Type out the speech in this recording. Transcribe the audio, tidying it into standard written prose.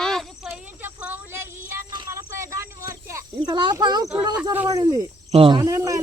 ఇంతలా కూడా జ్వరపడింది.